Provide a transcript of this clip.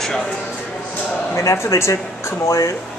Shot. I mean, after they took Kamui.